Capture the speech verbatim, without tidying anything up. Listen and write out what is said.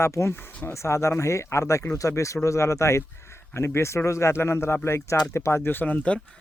आपण साधारण हे अर्धा किलोचा बेस्ट डोस घालत आहेत आणि बेस्ट डोस घातल्यानंतर आपल्या एक चार ते पाच दिवसानंतर.